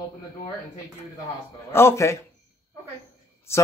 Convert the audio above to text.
Open the door and take you to the hospital. Right? Okay. Okay.